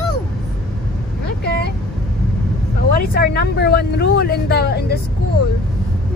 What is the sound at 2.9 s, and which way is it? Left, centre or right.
Speech, left.